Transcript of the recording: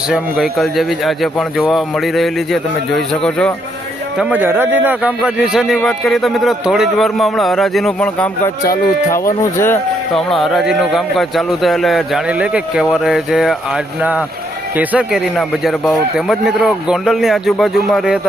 Same ગઈકાલ જેવી જ આજે પણ જોવા મળી રહેલી છે, તમે જોઈ શકો છો. તેમજ હરાજીના કામકાજ વિશેની વાત કરીએ તો મિત્રો, થોડી જ વારમાં હમણાં હરાજીનું પણ કામકાજ ચાલુ થવાનું છે. તો હમણાં હરાજીનું કામકાજ ચાલુ થાય એટલે જાણી લે કે કેવા રહે છે આજના કેસર કેરીના બજાર ભાવ. તેમજ મિત્રો, ગોંડલની આજુબાજુમાં રહેતા.